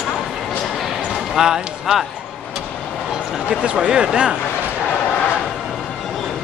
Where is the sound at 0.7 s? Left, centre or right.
Centre.